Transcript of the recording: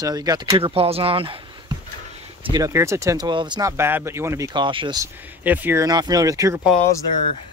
So you got the Cougar Paws on to get up here. It's a 10-12. It's not bad, but you want to be cautious. If you're not familiar with Cougar Paws, they're